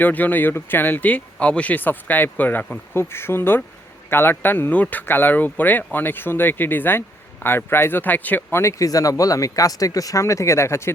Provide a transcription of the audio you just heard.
ভিডিওর জন্য ইউটিউব চ্যানেলটি অবশ্যই সাবস্ক্রাইব করে রাখুন। খুব সুন্দর কালারটা, নুট কালারের উপরে অনেক সুন্দর একটি ডিজাইন, আর প্রাইসও থাকছে অনেক রিজনেবল। আমি কাজটা একটু সামনে থেকে দেখাচ্ছি।